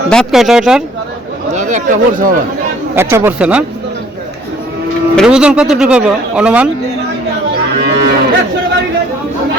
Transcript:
দাঁত কয়টা এটার? একটা পড়ছে। একটা পড়ছে না? এর ওজন কতটুকু হবে অনুমান?